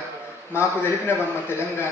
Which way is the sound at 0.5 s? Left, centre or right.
Left.